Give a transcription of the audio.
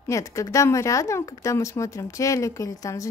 Нет, когда мы рядом, когда мы смотрим телек или там.